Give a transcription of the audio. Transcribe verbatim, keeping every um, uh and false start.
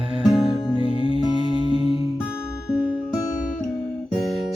บนี้